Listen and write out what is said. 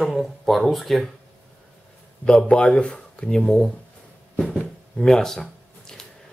По-русски, добавив к нему мясо.